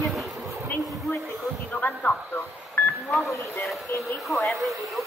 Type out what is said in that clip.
D, 22 secondi 98. Nuovo leader, Enrico R.